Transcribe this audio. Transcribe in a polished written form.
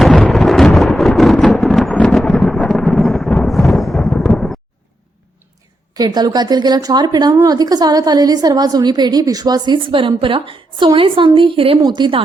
खेड तालुक्यातील गेल्या 4 पिढ्यांहून अधिक चालत आलेली सर्वात जुनी पेढी, विश्वासीच परंपरा, सोने चांदी हिरे मोती.